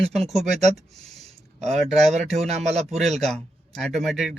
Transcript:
पण खूप येतात, ड्रायव्हर ठेवून आम्हाला पुरेल का ॲटोमॅटिक?